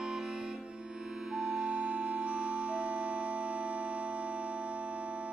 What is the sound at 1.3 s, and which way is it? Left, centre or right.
Keyboard, centre.